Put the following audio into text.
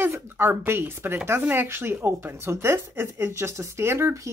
Is our base, but it doesn't actually open. So this is just a standard piece.